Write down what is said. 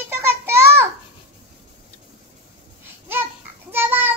तो करते हो। जब।